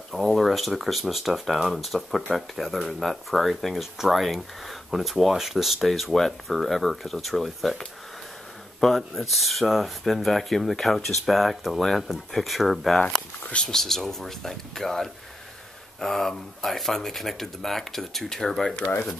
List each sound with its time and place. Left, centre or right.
0.1 s speech: centre
8.8 s speech: centre
18.8 s speech: left